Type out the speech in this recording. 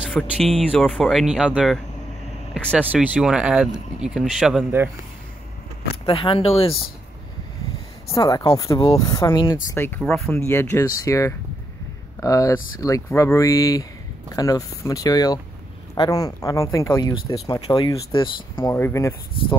For teas or for any other accessories you want to add, you can shove in there. The handle is, it's not that comfortable. I mean, it's like rough on the edges here. It's like rubbery kind of material. I don't think I'll use this much. I'll use this more, even if it's still